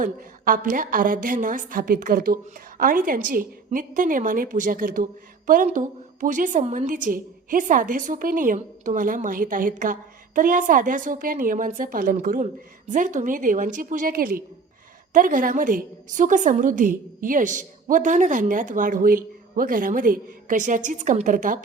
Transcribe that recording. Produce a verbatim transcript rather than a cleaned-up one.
आपल्या आराध्यांना स्थापित करतो आणि त्यांची नित्यनेमाने पूजा करतो. परंतु पूजेसंबंधीचे हे साधे सोपे नियम तुम्हाला माहीत आहेत का? तर या साध्या सोप्या नियमांचं पालन करून जर तुम्ही देवांची पूजा केली तर घरामध्ये सुख, समृद्धी, यश व धनधान्यात वाढ होईल व घरामध्ये कशाचीच कमतरता.